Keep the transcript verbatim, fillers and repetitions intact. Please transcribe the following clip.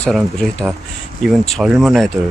사람들이 다 이건 젊은 애들.